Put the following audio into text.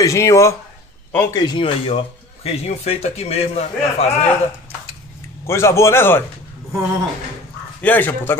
Queijinho, ó. Ó um queijinho aí, ó. Queijinho feito aqui mesmo na fazenda. Coisa boa, né, Zóio? Bom. E aí, Shampoo, tá